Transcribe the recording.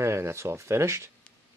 And that's all finished.